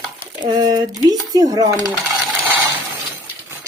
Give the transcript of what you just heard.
200 грамів.